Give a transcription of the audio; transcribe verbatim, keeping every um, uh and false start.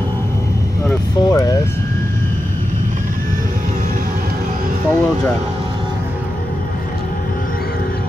On a four S, four-wheel drive.